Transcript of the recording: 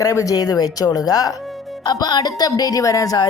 ചെയ്ത് വെച്ചോളുക. അപ്പോൾ അടുത്ത അപ്ഡേറ്റ് വരാൻ സാധ്യത.